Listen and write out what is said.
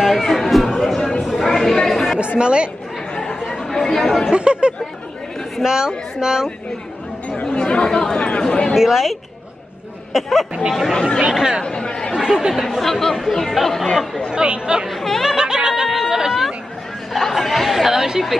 Smell it? Smell, smell. You like? Thank you. I love how she